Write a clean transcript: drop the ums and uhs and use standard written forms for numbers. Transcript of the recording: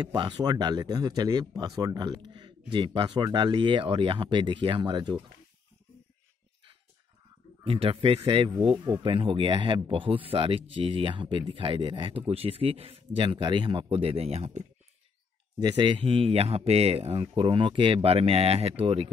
Password डाल लेते हैं। तो चलिए पासवर्ड डाल जी, पासवर्ड डाल लिए और यहाँ पे देखिए हमारा जो इंटरफेस है वो ओपन हो गया है। बहुत सारी चीज़ यहाँ पे दिखाई दे रहा है। तो कुछ इसकी जानकारी हम आपको दे दें। यहाँ पे जैसे ही यहाँ पे कोरोना के बारे में आया है तो।